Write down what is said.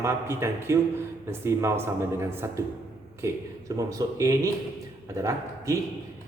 P dan Q mesti mau sama dengan 1. Okey, so maksud A ni adalah P.